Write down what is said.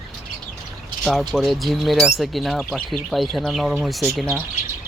তারপরে ঝিম মেরে আছে কিনা, পাখির পায়খানা নরম হয়েছে কিনা।